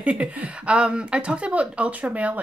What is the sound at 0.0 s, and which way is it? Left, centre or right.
Speech, right.